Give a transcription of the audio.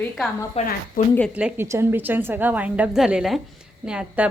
कामं पण आटपून घेतले, किचन बिचन सगळं वाइंडअप झालेलं आहे. आणि आता.